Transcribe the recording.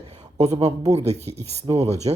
O zaman buradaki x ne olacak?